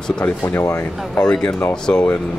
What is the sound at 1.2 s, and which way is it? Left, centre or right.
Speech, left.